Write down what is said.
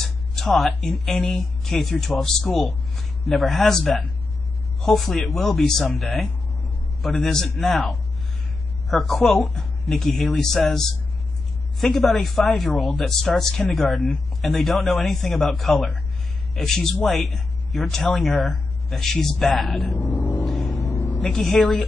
Taught in any K through 12 school. Never has been. Hopefully it will be someday, but it isn't now. Her quote, Nikki Haley says, "Think about a 5-year-old that starts kindergarten and they don't know anything about color. If she's white, you're telling her that she's bad." Nikki Haley